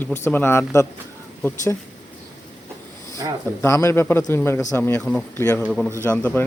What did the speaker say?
পড়ছে, মানে 8 দাঁত হচ্ছে। দামের ব্যাপারে তুহিন ভাইয়ের কাছে আমি এখনো ক্লিয়ারভাবে কোনো কিছু জানতে পারিনি।